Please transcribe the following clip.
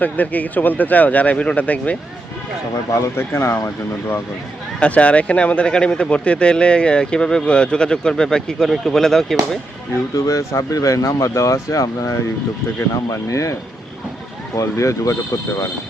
দর্শকদেরকে কিছু বলতে চাও যারা এই ভিডিওটা দেখবে? সবাই ভালো থাকেন আর আমার জন্য দোয়া করবেন। আচ্ছা, আর এখানে আমাদের একাডেমিতে ভর্তি হতে এলে কিভাবে যোগাযোগ করবে বা কি করবে একটু বলে দাও কিভাবে। ইউটিউবে সাব্বির ভাইয়ের নাম্বার দেওয়া আছে, আপনারা ইউটিউব থেকে নাম্বার নিয়ে কল দিয়ে যোগাযোগ করতে পারেন।